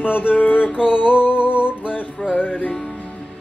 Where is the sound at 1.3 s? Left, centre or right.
Right.